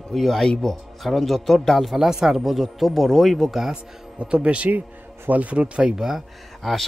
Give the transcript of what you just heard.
আইব, কারণ যত ডালপালা ছাড়বো, যত বড় অইব গাছ, অত বেশি ফল ফ্রুট পাইবা। আর।